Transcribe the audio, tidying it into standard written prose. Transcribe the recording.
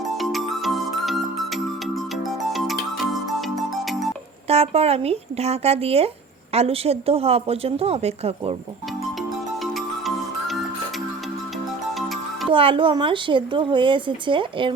তারপর আমি ঢাকা দিয়ে আলু সেদ্ধ হওয়া পর্যন্ত অপেক্ষা করব। তো আলু আমার সেদ্ধ হয়ে এসেছে। এর